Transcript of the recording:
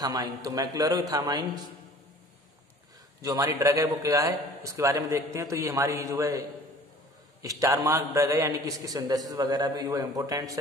तो मैक्लोरेथामाइन जो हमारी ड्रग है वो क्या है उसके बारे में देखते हैं। तो ये हमारी जो है star mark drug है, यानी कि इसकी सिंथेसिस वगैरह भी जो है इंपॉर्टेंट।